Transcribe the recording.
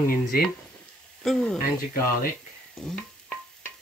Onions in and your garlic.